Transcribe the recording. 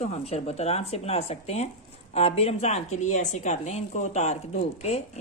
तो हम शरबत आराम से बना सकते हैं। आप भी रमज़ान के लिए ऐसे कर लें, इनको उतार के धो के।